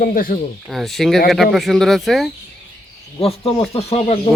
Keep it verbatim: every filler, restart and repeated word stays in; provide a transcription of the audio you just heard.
একদম দেশি গরু। হ্যাঁ, সিংহের গেটআপটা সুন্দর আছে। গোস্ত মস্ত সব একদম।